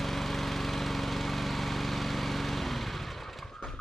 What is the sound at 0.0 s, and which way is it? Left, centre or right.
Lawn mower, centre.